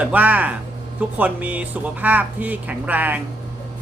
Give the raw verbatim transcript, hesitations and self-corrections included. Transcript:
ว่าทุกคนมีสุขภาพที่แข็งแรง